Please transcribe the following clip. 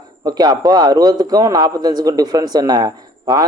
Okay, அப்போ 60க்கும் 45க்கும் difference என்ன?